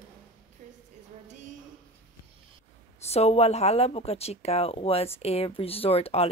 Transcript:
Chris is ready. So Walhalla Bocachica was a resort all